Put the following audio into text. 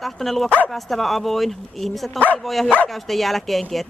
Tahtoinen luokse päästävä avoin. Ihmiset on kivoja hyökkäysten jälkeenkin.